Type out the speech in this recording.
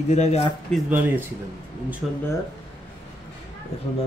ঈদের আগে 8 পিস বানিয়েছিলাম, ইনশাল্লাহ এখন।